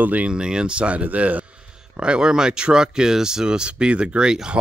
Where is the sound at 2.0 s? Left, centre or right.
Centre.